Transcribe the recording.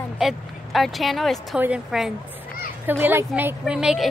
Our channel is Toys and Friends. So we make.